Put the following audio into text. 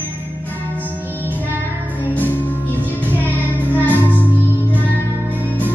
Touch me, darling. If you can't touch me, darling.